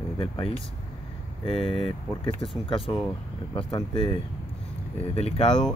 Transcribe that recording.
Del país, porque este es un caso bastante delicado.